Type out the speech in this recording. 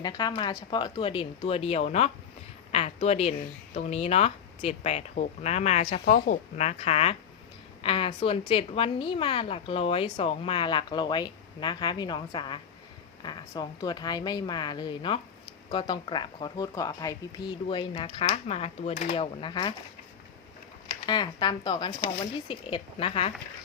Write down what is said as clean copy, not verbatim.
นะคะ มาเฉพาะตัวเด่นตัวเดียวเนาะ ตัวเด่นตรงนี้เนาะ7 8 6นะมาเฉพาะ 6 นะคะ ส่วน 7 วันนี้มาหลักร้อย 2 มาหลักร้อยนะคะ พี่น้องจ๋า2ตัวท้ายไม่มาเลยเนาะก็ต้องกราบขอโทษขออภัยพี่ๆด้วยนะคะ มาตัวเดียวนะคะ ตามต่อกันของวันที่ 11 นะคะ